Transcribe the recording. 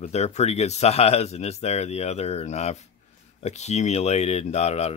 But they're pretty good size, and this, there, the other, and I've accumulated and da da da.